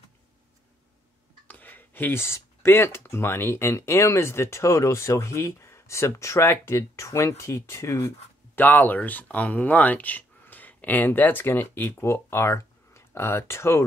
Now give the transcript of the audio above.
He spent money, and M is the total, so he subtracted $22 on lunch, and that's going to equal our total.